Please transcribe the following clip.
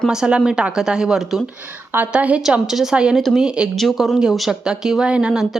मसाला मी टाकत आहे वरतून. आता हे चमच्याच्या साहाय्याने तुम्ही एकजीव करून घेऊ शकता किंवा आहे ना नंतर.